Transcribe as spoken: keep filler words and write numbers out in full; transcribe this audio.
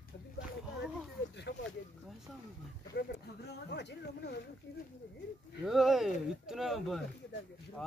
ये इतने भाई।